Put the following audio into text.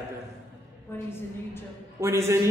When he's in Egypt. When he's in